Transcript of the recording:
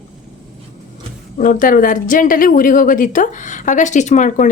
ನೋಡ್ತಾ ಇರ್ಬೋದು, ಅರ್ಜೆಂಟಲ್ಲಿ ಊರಿಗೆ ಹೋಗೋದಿತ್ತು, ಆಗ ಸ್ಟಿಚ್ ಮಾಡ್ಕೊಂಡಿದ್ದೆ.